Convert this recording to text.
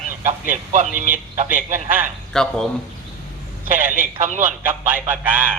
กับเลขความนิมิตกับเลขเงินห้าง ครับผม แค่เลขคำนวณกับปลายปากกา